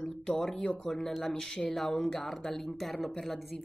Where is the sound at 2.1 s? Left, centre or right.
Centre.